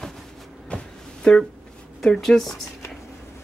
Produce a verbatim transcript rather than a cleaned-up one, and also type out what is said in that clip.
They're, they're just...